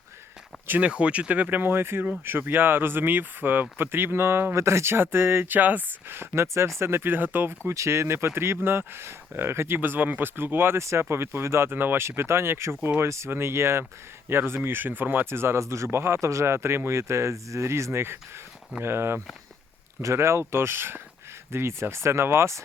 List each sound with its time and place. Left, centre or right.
0.8 s speech: centre
7.7 s speech: right